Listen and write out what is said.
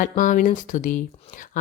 ആത്മാവിനും സ്തുതി.